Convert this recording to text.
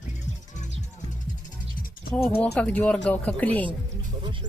Ого, как дергал, как лень.